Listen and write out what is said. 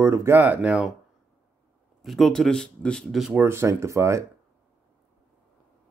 Word of God. Now, let's go to this word sanctified.